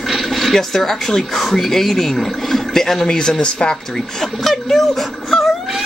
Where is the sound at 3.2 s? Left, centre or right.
Left.